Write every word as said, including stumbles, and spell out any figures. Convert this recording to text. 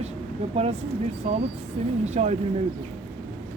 Ve parasız bir sağlık sistemi inşa edilmelidir.